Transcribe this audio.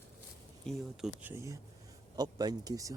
І отут ще є. Опеньки все.